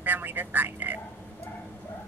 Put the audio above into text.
Then we decided.